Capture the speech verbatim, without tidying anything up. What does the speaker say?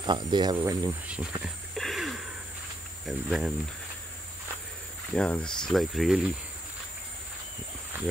Ah, they have a vending machine. And then, yeah, this is like really.